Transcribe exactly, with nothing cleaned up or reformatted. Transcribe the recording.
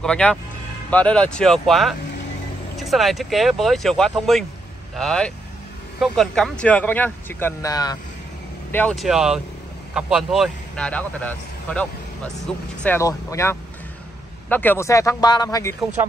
Các bác nhá. Và đây là chìa khóa. Chiếc xe này thiết kế với chìa khóa thông minh. Đấy, không cần cắm chìa các bác nhá, chỉ cần là đeo chìa cặp quần thôi là đã có thể là khởi động và sử dụng chiếc xe rồi các bác nhá. Đăng kiểm một xe tháng ba năm hai nghìn không trăm.